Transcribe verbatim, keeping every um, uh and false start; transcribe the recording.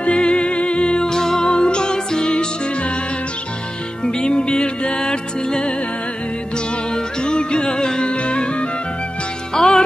Olmaz işler, bin bir dertle doldu gönlüm.